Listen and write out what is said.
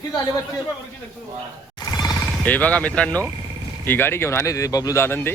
हे बघा मित्रांनो, ही गाडी घेऊन आले होते बबलू दानंदे.